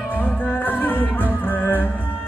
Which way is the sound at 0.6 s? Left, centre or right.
Left.